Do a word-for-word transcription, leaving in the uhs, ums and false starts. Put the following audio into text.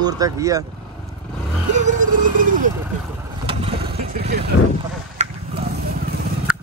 दूर तक ही है।